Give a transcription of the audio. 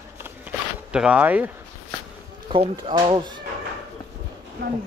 3 kommt aus.